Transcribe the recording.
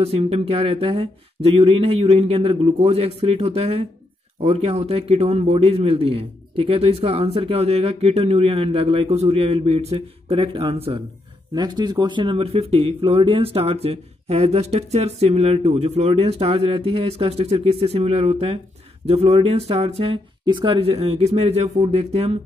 Symptom क्या रहता है? जो यूरिन है, यूरिन के अंदर ग्लूकोज एक्सक्रीट होता है और क्या होता है, कीटोन बॉडीज मिलती हैं। ठीक है, तो इसका आंसर क्या हो जाएगा? Ketonuria and the glycosuria will be its correct answer. Next is question number 50, Floridean starch has the structure similar to. जो फ्लोरिडियन स्टार्च रहती है इसका स्ट्रक्चर किससे सिमिलर होता है? जो फ्लोरिडियन स्टार्च है इसका किसमें रिजर्व फूड देखते हैं हम?